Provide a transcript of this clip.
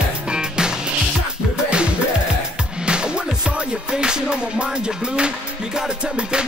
Shock me, baby. When I saw your face, you know my mind, you blew. You gotta tell me, baby.